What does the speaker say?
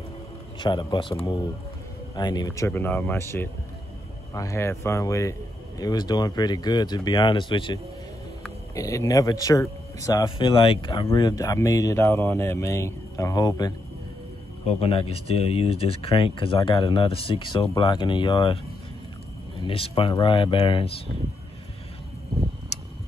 Try to bust a move. I ain't even tripping off my shit. I had fun with it. It was doing pretty good, to be honest with you. It never chirped, so I feel like I made it out on that, man. I'm hoping I can still use this crank because I got another 6-0 block in the yard and this spun ride bearings.